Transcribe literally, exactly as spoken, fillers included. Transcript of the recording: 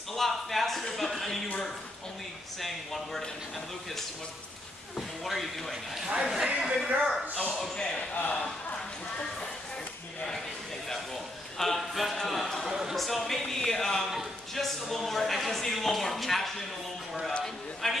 A lot faster, but I mean, you were only saying one word, and, and Lucas, what, what are you doing? I, I'm being the nurse. Oh, okay. Um, maybe I can take that role. Uh, but uh, so maybe um, just a little more. I just need a little more passion, a little more. Uh, I mean.